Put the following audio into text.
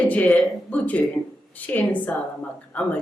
Bu köyün şeyini sağlamak amacı.